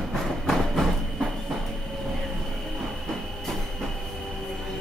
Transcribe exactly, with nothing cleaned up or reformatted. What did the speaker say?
(no speech)